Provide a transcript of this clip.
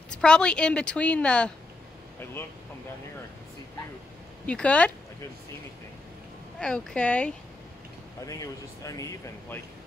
It's probably in between the... I looked from down here, I could see through. You could? I couldn't see anything. Okay. I think it was just uneven, like.